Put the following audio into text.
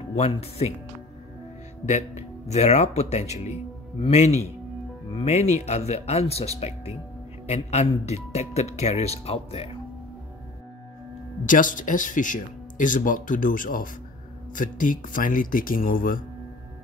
One thing, that there are potentially many, many other unsuspecting and undetected carriers out there. Just as Fisher is about to doze off, fatigue finally taking over,